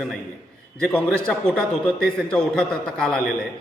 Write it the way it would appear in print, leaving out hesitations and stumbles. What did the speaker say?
नाही आहे. जे काँग्रेसच्या पोटात होतं तेच त्यांच्या ओठात आता काल आलेलं आहे.